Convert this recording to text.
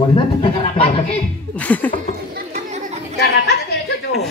La garrapata, ¿qué? Garrapata tiene chucho.